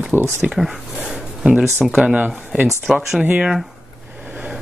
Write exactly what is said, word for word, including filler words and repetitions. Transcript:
Little sticker. And there is some kind of instruction here.